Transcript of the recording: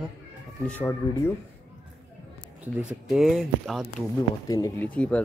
अपनी short video. तो देख सकते हैं आज धूप भी बहुत तेज निकली थी, पर।